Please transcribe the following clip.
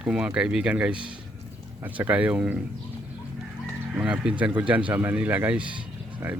Kung mga kaibigan guys, at saka yung mga pinsan ko dyan sa Manila guys, sa